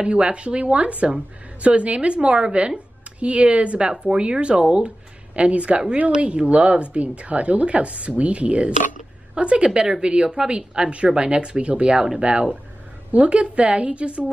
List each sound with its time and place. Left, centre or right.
0.0 s a woman's voice: right